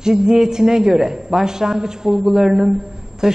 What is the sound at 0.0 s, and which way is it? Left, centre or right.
A man's voice, centre.